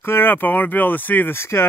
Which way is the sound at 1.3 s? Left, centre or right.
Left.